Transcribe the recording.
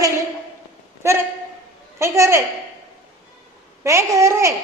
കയ്യില് കേറ്, കൈ കേറ്, വേഗം കേറ്.